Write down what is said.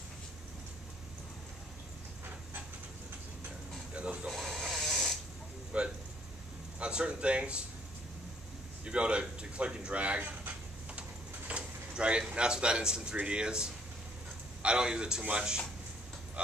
Yeah, those don't want to work. But on certain things, you'll be able to click and drag it, and that's what that Instant 3D is. I don't use it too much.